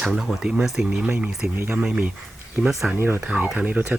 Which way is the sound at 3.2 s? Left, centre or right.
Centre.